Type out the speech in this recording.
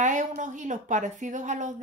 Trae unos hilos parecidos a los